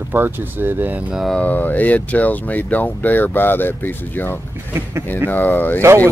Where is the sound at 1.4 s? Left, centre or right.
Left.